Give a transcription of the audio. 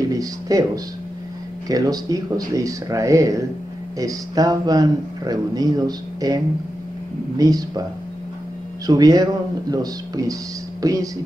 Filisteos que los hijos de Israel estaban reunidos en Mizpa, subieron los príncipes.